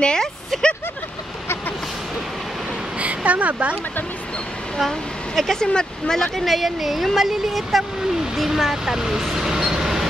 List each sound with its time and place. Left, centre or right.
0.0 s speech: centre
0.5 s vehicle: centre
3.0 s speech: right
4.7 s speech: centre
9.3 s vehicle: centre